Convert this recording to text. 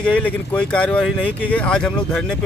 गई, लेकिन कोई कार्रवाई नहीं की गई। आज हम लोग धरने पे।